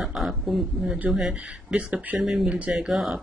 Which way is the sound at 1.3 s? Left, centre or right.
Right.